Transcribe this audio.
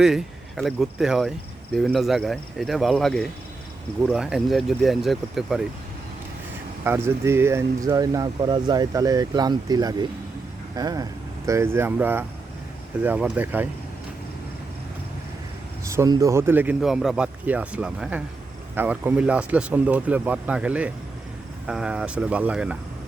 তাহলে ঘুরতে হয় বিভিন্ন জায়গায়, এটা ভালো লাগে ঘোরা, এনজয় যদি এনজয় করতে পারি। আর যদি এনজয় না করা যায় তাহলে ক্লান্তি লাগে। হ্যাঁ, তো এই যে আমরা এই যে আবার দেখাই, সন্ধ্যে হোটেলে কিন্তু আমরা ভাত খেয়ে আসলাম। হ্যাঁ, আবার কুমিল্লা আসলে সন্ধ্যে হোটেলে ভাত না খেলে আসলে ভালো লাগে না।